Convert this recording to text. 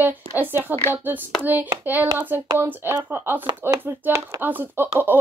En zeggen dat het slinkt en laat zijn kont erger als het ooit vertelt. Als het.